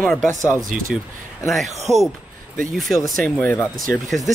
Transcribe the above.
Our best selves, YouTube, and I hope that you feel the same way about this year, because this